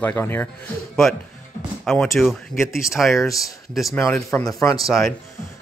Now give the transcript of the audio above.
Like on here, but I want to get these tires dismounted from the front side.